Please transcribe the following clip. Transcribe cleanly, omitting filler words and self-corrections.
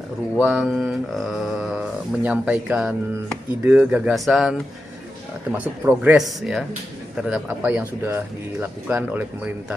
Ruang menyampaikan ide, gagasan, termasuk progres ya terhadap apa yang sudah dilakukan oleh pemerintah.